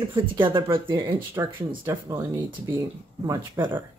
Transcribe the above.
To put together, but the instructions definitely need to be much better.